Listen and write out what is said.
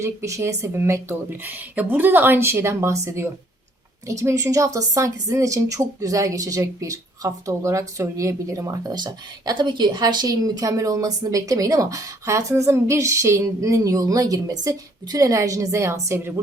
Bir şeye sevinmek de olabilir. Ya burada da aynı şeyden bahsediyor. Ekim'in 3. haftası sanki sizin için çok güzel geçecek bir hafta olarak söyleyebilirim arkadaşlar. Ya tabii ki her şeyin mükemmel olmasını beklemeyin ama hayatınızın bir şeyinin yoluna girmesi bütün enerjinize yansıyabilir.